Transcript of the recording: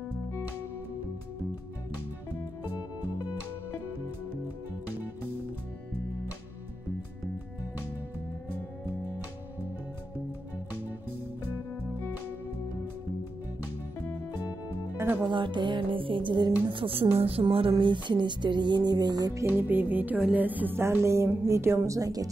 Merhabalar değerli izleyicilerim, nasılsınız? Umarım iyisinizdir. Yeni ve yepyeni bir video ile sizlerleyim. Videomuza